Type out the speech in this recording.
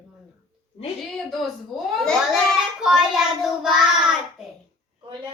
Чи дозволите Волите колядувати.